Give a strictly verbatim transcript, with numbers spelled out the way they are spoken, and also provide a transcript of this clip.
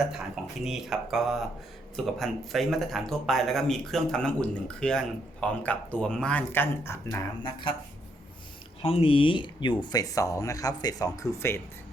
ตรฐานของที่นี่ครับก็สุขภัณฑ์ไซส์มาตรฐานทั่วไป แล้วก็มีเครื่องทำน้ำอุ่นหนึ่งเครื่อง พร้อมกับตัวม่านกั้นอาบน้ำนะครับ ห้องนี้อยู่เฟสสองนะครับ เฟสสองคือเฟส